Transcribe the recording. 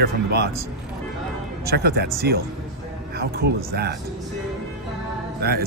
Here from the box. Check out that seal. How cool is that? That is